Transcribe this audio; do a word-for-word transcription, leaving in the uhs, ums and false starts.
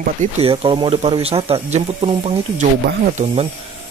Empat itu ya, kalau mode pariwisata, jemput penumpang itu jauh banget teman-teman.